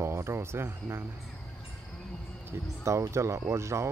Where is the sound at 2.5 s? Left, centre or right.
Right.